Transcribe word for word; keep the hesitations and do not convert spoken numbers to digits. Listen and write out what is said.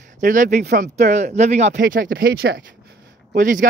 They're living from they're living on paycheck to paycheck. Where these guys.